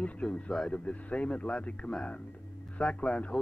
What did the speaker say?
Eastern side of this same Atlantic Command, SACLANT